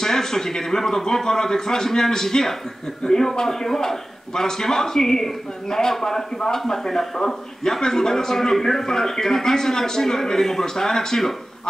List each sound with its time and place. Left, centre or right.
0.0 s speech: centre